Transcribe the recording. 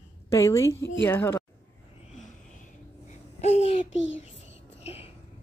Bailey? Yeah, hold on. I love you.